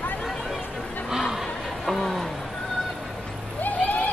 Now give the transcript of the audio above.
Oh.